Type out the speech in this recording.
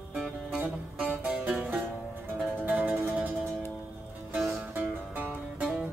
(no speech)